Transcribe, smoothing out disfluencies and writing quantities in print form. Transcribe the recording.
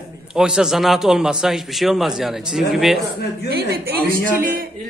Oysa zanaat olmazsa hiçbir şey olmaz yani. Sizin gibi Aslında diyorum ya, Evet, el işçiliği.